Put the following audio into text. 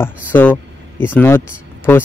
So it's not possible.